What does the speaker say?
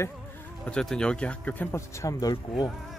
어쨌든 여기 학교 캠퍼스 참 넓고.